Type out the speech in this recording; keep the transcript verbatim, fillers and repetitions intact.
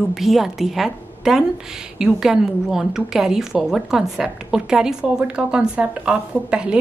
भी आती है, then you can move on to carry forward concept. और कैरी फॉरवर्ड का कॉन्सेप्ट आपको पहले।